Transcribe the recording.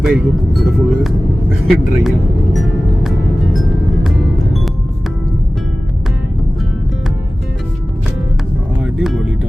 ആയിരിക്കും. ഇവിടെ full dry ആണ്. അടിപൊളി.